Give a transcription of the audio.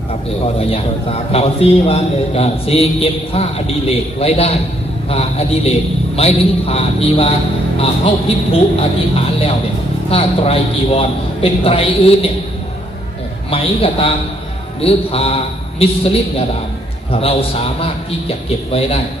ครับ ข้อ 3 ข้อ 4 ว่าไง ก็ 4 เก็บผ้าอดิเรกไว้ได้ ผ้าอดิเรกหมายถึงผ้าที่ว่าเฮาภิกขุอธิษฐานแล้วเนี่ย ผ้าไตรจีวร เป็นไตรอื่นเนี่ย ไหมก็ตาม หรือผ้ามิสลินก็ตาม ครับ เราสามารถที่จะเก็บไว้ได้